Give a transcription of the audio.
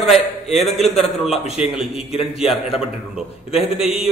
ഏതെങ്കിലും തരത്തിലുള്ള വിഷയങ്ങളിൽ ഈ കിരൺ GR ഇടപെട്ടിട്ടുണ്ടോ? ഇദ്ദേഹത്തിന്റെ ഈ